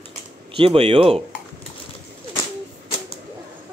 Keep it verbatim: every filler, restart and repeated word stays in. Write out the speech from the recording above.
के भयो?